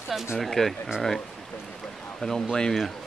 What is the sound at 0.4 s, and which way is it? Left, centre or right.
Speech, centre.